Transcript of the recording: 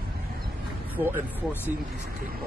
For enforcing this take.